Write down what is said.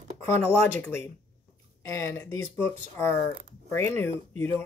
chronologically. And these books are brand new.